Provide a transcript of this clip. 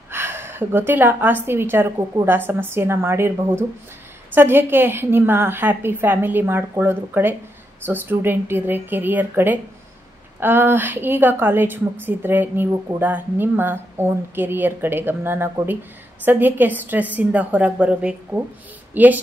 ಗೊತ್ತಿಲ್ಲ, ಆಸ್ತಿ ವಿಚಾರಕ್ಕೂ ಕೂಡ ಸಮಸ್ಯೆನ ಮಾಡಿರಬಹುದು. ಸದ್ಯಕ್ಕೆ ನಿಮ್ಮ ಹ್ಯಾಪಿ ಫ್ಯಾಮಿಲಿ ಮಾಡ್ಕೊಳ್ಳೋದ್ರ ಕಡೆ, ಸೊ ಸ್ಟೂಡೆಂಟ್ ಇದ್ದರೆ ಕೆರಿಯರ್ ಕಡೆ, ಈಗ ಕಾಲೇಜ್ ಮುಗಿಸಿದ್ರೆ ನೀವು ಕೂಡ ನಿಮ್ಮ ಓನ್ ಕೆರಿಯರ್ ಕಡೆ ಗಮನನ ಕೊಡಿ. ಸದ್ಯಕ್ಕೆ ಸ್ಟ್ರೆಸ್ಸಿಂದ ಹೊರಗೆ ಬರಬೇಕು. ಎಷ್ಟು.